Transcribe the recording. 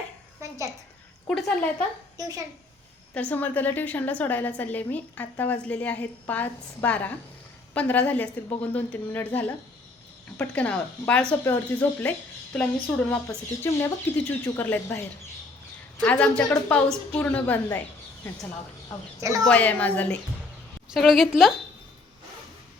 पंचायत. कुठे चाललाय आता? ट्युशन. तर समर्थाला ट्युशनला सोडायला चालले मी. आत्ता वाजलेले आहेत 5:12, 15 झाले असतील बघून 2-3 मिनिट झालं. पटकन आवर, बाळ सोप्यावरती झोपले, तुला मी सोडून वापस येते. चिमण्या बघ किती चूचू करल्यात बाहेर. आज आमच्याकडे पाऊस पूर्ण बंद आहे. हं, चला आवर, आवर. गुड बॉय आहे माझा लय. सगळं घेतलं.